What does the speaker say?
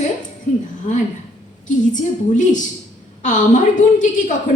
না না, কি যে বলিস, আমার বোনকে কি কখনো